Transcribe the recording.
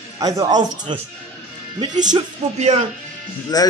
Also Aufstrich. Mit die Chips probieren.